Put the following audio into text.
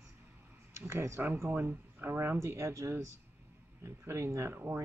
Okay, so I'm going around the edges and putting that